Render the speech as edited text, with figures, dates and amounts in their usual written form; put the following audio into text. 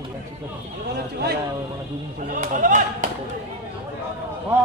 খেলা মানে দুদিন চলে যাবে।